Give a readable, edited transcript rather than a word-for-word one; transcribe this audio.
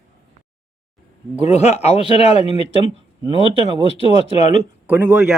గృహ అవసరాల నిమిత్తం నూతన వస్తు వస్త్రాలు కొనుగోలు.